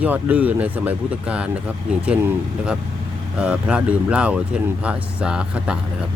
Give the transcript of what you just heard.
ยอดดื้อในสมัยพุทธกาลนะครับ อย่างเช่นนะครับ พระดื่มเหล้าเช่นพระสาคตะนะครับ